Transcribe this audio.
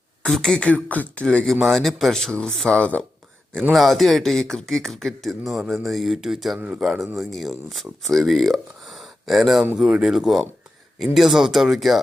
ക്രിക്കറ്റിലേക്ക് മാന്യപ്രേക്ഷകർ സ്വാഗതം. നിങ്ങൾ ആദ്യമായിട്ട് ഈ ക്രിക്കറ്റ് എന്ന് പറയുന്ന യൂട്യൂബ് ചാനൽ കാണുന്നെങ്കിൽ ഒന്ന് സബ്സ്ക്രൈബ് ചെയ്യുക. നേരെ നമുക്ക് വീഡിയോയിലേക്ക് പോകാം. India South Africa.